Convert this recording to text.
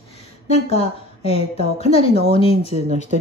なんか、かなりの大人数の人。